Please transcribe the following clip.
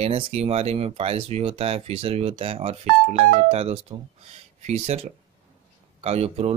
Anus की बीमारी में पाइल्स भी होता है, फिशर भी होता है और फिस्टुला भी होता है दोस्तों। फिशर का जो प्रॉब्लम।